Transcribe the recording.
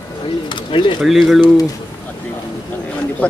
ಹಳ್ಳಿಗಳು.